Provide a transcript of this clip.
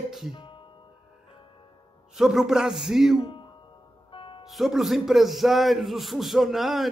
Sobre o Brasil, sobre os empresários, os funcionários.